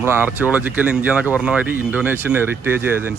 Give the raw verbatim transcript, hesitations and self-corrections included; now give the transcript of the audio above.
നമ്മൾ archaeological India എന്നൊക്കെ പറഞ്ഞ മാതിരി Indonesian heritage agency.